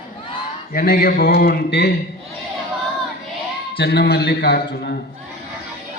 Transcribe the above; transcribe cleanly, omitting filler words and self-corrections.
ಎನಗೆ ಬಹು ಉಂಟೆ Channamallikarjuna.